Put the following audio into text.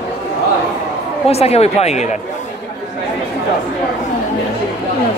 What exactly are we playing here then?